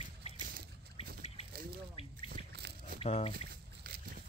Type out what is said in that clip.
Ha.